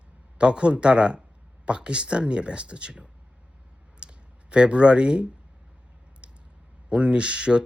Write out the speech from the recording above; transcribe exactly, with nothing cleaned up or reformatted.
তখন তারা পাকিস্তান নিয়ে ব্যস্ত ছিল। ফেব্রুয়ারি উনিশশো।